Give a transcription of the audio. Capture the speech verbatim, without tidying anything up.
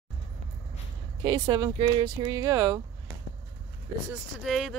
Okay, seventh graders, here you go. This is today, the